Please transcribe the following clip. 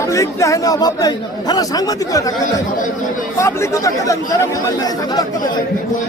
Public দেখে না, অভাব নেই, তারা সাংবাদিক ধাক্কা দেয়, পাবলিকও ধাক্কা দেন, যারা মোবাইল নিয়ে ধাক্কা দেয়।